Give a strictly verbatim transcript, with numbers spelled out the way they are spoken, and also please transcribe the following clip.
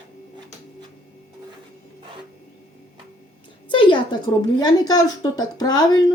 Це я так роблю. Я не кажу, що так правильно.